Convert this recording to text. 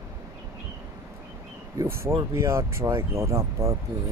Euphorbia trigona purpurea.